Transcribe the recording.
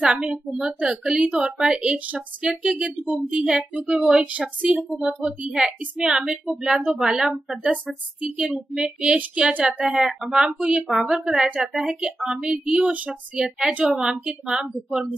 निज़ाम हुकूमत कुल्ली तौर पर एक शख्सियत के गिर्द घूमती है, क्योंकि वो एक शख्सी हुकूमत होती है। इसमें आमिर को बुलंद व बाला मुकद्दस हस्ती के रूप में पेश किया जाता है। अवाम को ये बावर कराया जाता है कि आमिर ही वो शख्सियत है जो अवाम के तमाम दुख और।